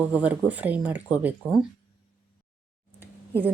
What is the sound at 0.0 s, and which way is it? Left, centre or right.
A woman's voice, centre.